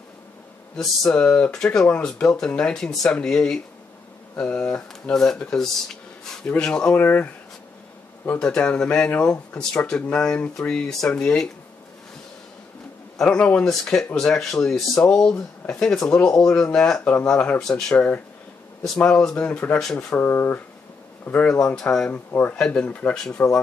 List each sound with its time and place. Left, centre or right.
0.7 s speech: centre
7.0 s speech: left
8.4 s speech: centre
13.2 s speech: centre
19.8 s speech: centre
20.2 s speech: left; by 22.1 s centre
22.1 s speech: left
23.1 s speech: centre